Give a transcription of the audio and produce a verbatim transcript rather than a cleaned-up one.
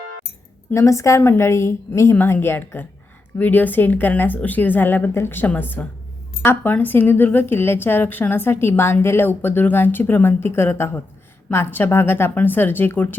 नमस्कार मंडळी, मी Himangi Adkar. Video send करण्यास उशीर झाल्याबद्दल क्षमस्व. आपण सिंधुदुर्ग किल्ल्याच्या रक्षणासाठी बांधलेल्या उपदुर्गांची भ्रमंती करत आहोत. मागच्या भागात आपण सर्जेकोटची.